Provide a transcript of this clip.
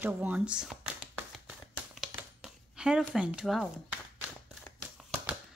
Of Wands, Hierophant, wow.